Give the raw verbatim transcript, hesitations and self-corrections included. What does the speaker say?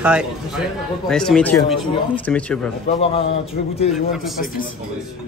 Hi. Nice to meet you. Nice to meet you, bro. On peut avoir un. Tu veux goûter? You want a pastis?